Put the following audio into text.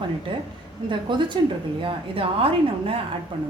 பண்ணிவிட்டு இந்த கொதிச்சுன்னு இருக்கு இல்லையா, இதை ஆறினோடனே ஆட் பண்ணுங்க.